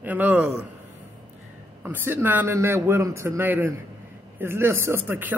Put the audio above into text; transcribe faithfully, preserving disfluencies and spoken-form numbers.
And uh, I'm sitting down in there with him tonight, and his little sister kept